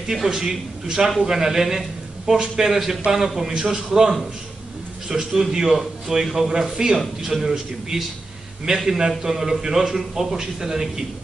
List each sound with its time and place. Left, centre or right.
0.1 s a man's voice: centre